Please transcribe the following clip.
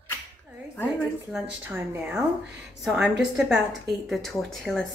So it's lunchtime now, so I'm just about to eat the tortilla